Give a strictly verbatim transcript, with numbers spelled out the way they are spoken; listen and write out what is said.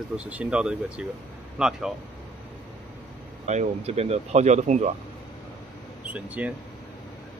这都是新到的这个几个辣条，还有我们这边的泡椒的凤爪、笋尖。